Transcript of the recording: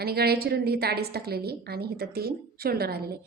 आणि गळ्याची रुंदी इथं 2.5 टाकलेली आणि इथं 3 शोल्डर आलेले.